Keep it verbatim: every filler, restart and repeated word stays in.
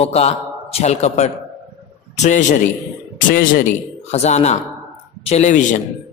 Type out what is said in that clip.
धोखा, छल कपट। ट्रेजरी, ट्रेजरी ख़जाना। टेलीविज़न।